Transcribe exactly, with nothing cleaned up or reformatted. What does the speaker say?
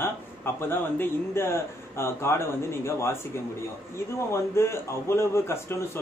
அப்பதான் வந்து இந்த கார்டை வந்து நீங்க வாசிக்க முடியும். இதுவும் வந்து அவ்வளவு கஷ்டம்னு சொல்ல.